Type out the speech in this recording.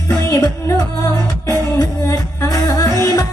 ช่วยเบิ่งน้องแห่งเหือดหายมา